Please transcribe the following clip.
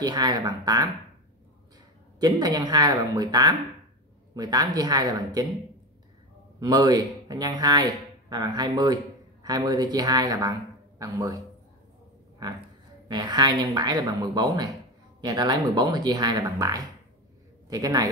Chia 2 là bằng 8. 9 ta nhân 2 là bằng 18. 18 chia 2 là bằng 9. 10 ta nhân 2 là bằng 20. 20 ta chia 2 là bằng 10. Nè, 2 nhân 7 là bằng 14 này. Giờ ta lấy 14 ta chia 2 là bằng 7. Thì cái này.